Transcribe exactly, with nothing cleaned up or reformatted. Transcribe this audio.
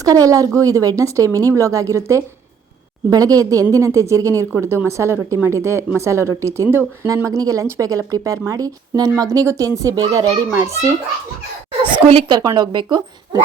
ನಮಸ್ಕಾರ ಎಲ್ಲರಿಗೂ, ಇದು Wednesday mini vlog ಆಗಿರುತ್ತೆ. ಬೆಳಗ್ಗೆ ಎದ್ದು ಎಂದಿನಂತೆ ಜೀರಿಗೆ ನೀರು ಕುಡಿದು ಮಸಾಲ ರೊಟ್ಟಿ ಮಾಡಿದ್ದೆ. ಮಸಾಲ ರೊಟ್ಟಿ ತಿಂದು ನನ್ನ ಮಗನಿಗೆ ಲಂಚ್ ಬ್ಯಾಗ್ ಎಲ್ಲ ಪ್ರಿಪೇರ್ ಮಾಡಿ, ನನ್ನ ಮಗನಿಗೂ ತಿನ್ನಿಸಿ ಬೇಗ ರೆಡಿ ಮಾಡಿಸಿ ಸ್ಕೂಲಿಗೆ ಕರ್ಕೊಂಡು ಹೋಗಬೇಕು.